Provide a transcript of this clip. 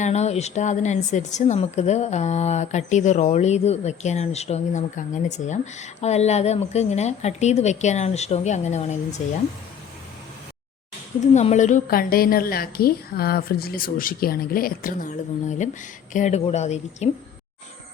ആണോ ഇഷ്ടം അതിനനുസരിച്ച് നമുക്കിത് കട്ട് ചെയ്ത് റോൾ ചെയ്ത് വെക്കാനാണ് ഇഷ്ടമെങ്കിൽ നമുക്ക് അങ്ങനെ ചെയ്യാം. അതല്ലാതെ നമുക്ക് ഇങ്ങനെ കട്ട് ചെയ്ത് വെക്കാനാണ് ഇഷ്ടമെങ്കിൽ അങ്ങനെ വേണമെങ്കിലും ചെയ്യാം. ഇത് നമ്മളൊരു കണ്ടെയ്നറിലാക്കി ഫ്രിഡ്ജിൽ സൂക്ഷിക്കുകയാണെങ്കിൽ എത്ര നാൾ വേണമെങ്കിലും കേടുകൂടാതിരിക്കും.